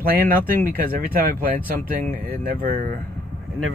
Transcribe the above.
Plan nothing because every time I plan something, it never